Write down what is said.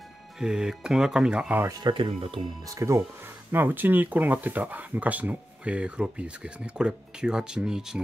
この中身が開けるんだと思うんですけど、まあ、うちに転がってた昔のフロッピーディスクですね。これ9821の。